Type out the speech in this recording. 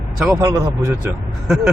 작업하는 거 다 보셨죠?